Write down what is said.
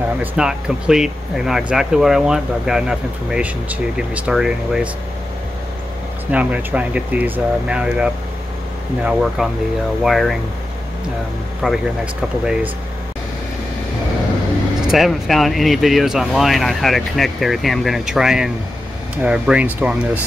It's not complete and not exactly what I want, but I've got enough information to get me started anyways. So now I'm going to try and get these mounted up, and then I'll work on the wiring probably here in the next couple days. Since I haven't found any videos online on how to connect everything, I'm going to try and brainstorm this.